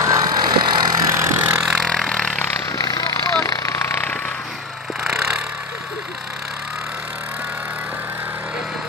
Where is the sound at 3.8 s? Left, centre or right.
Left.